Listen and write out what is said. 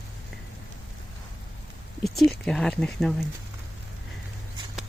І тільки гарних новин.